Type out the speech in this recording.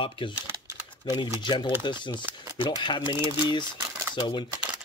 Because we don't need to be gentle with this since we don't have many of these. So when